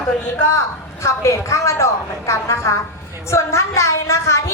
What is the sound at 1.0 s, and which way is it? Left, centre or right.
A woman's voice, left.